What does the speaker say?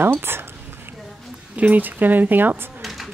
Else? Do you need to get anything else?